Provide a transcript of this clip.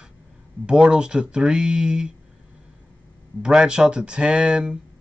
Bortles to 3. Bradshaw to 10.